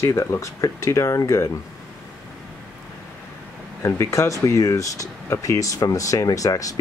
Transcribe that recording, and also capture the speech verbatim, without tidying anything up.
See, that looks pretty darn good. And because we used a piece from the same exact species,